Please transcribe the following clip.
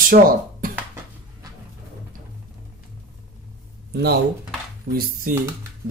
Short. Now we see.